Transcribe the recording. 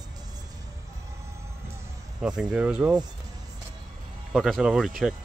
Nothing there as well. Like I said, I've already checked.